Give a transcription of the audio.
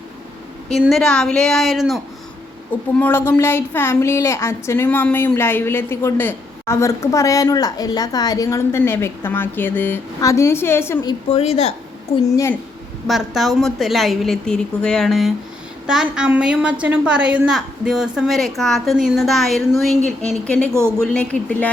ഇന്ന് രാവിലെയായിരുന്നു ഉപ്പുമുളകും ലൈറ്റ് ഫാമിലിയിലെ അച്ഛനും അമ്മയും ലൈവിലെത്തിക്കൊണ്ട് അവർക്ക് പറയാനുള്ള എല്ലാ കാര്യങ്ങളും തന്നെ വ്യക്തമാക്കിയത്. അതിനുശേഷം ഇപ്പോഴിതാ കുഞ്ഞൻ ഭർത്താവുമൊത്ത് ലൈവിലെത്തിയിരിക്കുകയാണ്. താൻ അമ്മയും അച്ഛനും പറയുന്ന ദിവസം വരെ കാത്തു നിന്നതായിരുന്നുവെങ്കിൽ എനിക്കെന്റെ ഗോകുലിനെ കിട്ടില്ല.